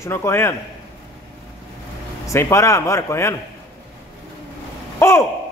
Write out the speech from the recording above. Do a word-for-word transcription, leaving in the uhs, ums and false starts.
Continua correndo. Sem parar, bora, correndo. Um!